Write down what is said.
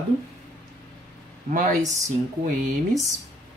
Mais 5m's.